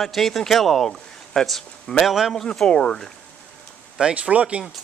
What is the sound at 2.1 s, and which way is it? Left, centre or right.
Speech, centre.